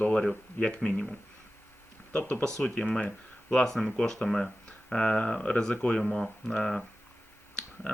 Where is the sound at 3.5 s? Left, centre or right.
Centre.